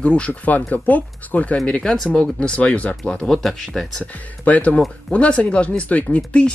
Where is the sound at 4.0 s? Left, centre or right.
Left.